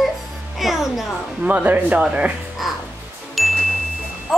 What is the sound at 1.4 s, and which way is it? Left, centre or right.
Speech, right.